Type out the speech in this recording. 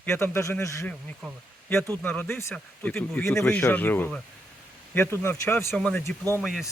Я там навіть не жив ніколи. Я тут народився, тут і був, і не тут весь час живе. виїжджав ніколи. Я тут навчався, у мене дипломи є.